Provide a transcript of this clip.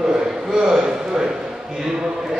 Good, good, good. He didn't look.